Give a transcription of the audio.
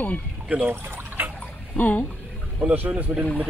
Genau. Mhm. Und das Schöne ist mit den